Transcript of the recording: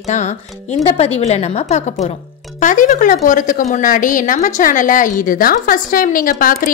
தான் இந்த பதிவுல நம்ம பார்க்க போறோம். பதிவுக்குள்ள போறதுக்கு முன்னாடி நம்ம சேனலை இதுதான் ஃபர்ஸ்ட் டைம் நீங்க பாக்குறீங்க.